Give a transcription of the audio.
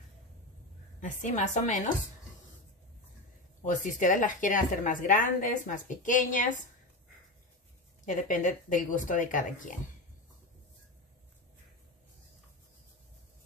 Así más o menos. O si ustedes las quieren hacer más grandes, más pequeñas. Ya depende del gusto de cada quien.